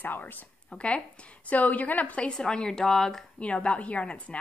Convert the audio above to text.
Hours, okay? So you're gonna place it on your dog, you know, about here on its neck.